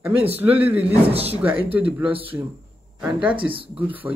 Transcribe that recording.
I mean, slowly releases sugar into the bloodstream, and that is good for